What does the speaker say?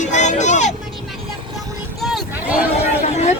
மனித புதகுழிக்கு.